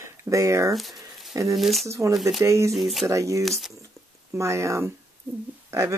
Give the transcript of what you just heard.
there. And then this is one of the daisies that I used my, I have a